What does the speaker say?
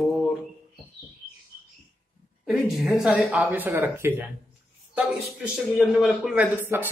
4, यानी ढेर सारे आवेश अगर रखे जाएं, तब इस पृष्ठ से गुजरने वाला कुल वैद्युत फ्लक्स।